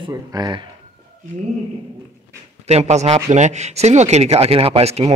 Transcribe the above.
É. Muito curto. O tempo passa rápido, né? Você viu aquele rapaz que morreu?